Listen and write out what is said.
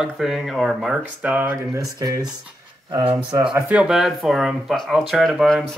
Thing, or Mark's dog in this case. So I feel bad for him, but I'll try to buy him some.